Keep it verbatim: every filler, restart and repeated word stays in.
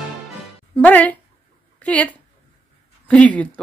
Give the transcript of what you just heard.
Барель, привет. Привет.